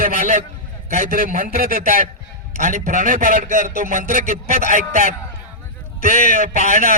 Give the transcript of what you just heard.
मालक काहीतरी मंत्र देत आहेत आणि प्रणय पराडकर तो मंत्र कितपत ऐकतात ते पाहणं.